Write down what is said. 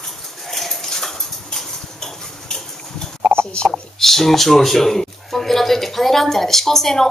新商品。新商品。コンテナといってパネルアンテナで指向性の。